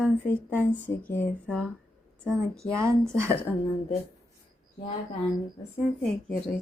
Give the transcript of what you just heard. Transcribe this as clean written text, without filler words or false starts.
선수 입단식에서 저는 기아인 줄 알았는데 기아가 아니고 신세계로.